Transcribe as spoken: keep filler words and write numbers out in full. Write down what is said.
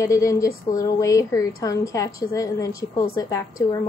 Get it in just a little way, her tongue catches it and then she pulls it back to her.